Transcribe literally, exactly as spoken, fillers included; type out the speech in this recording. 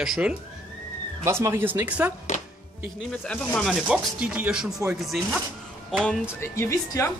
Schön. Was mache ich als nächstes? Ich nehme jetzt einfach mal meine Box, die, die ihr schon vorher gesehen habt. Und ihr wisst ja,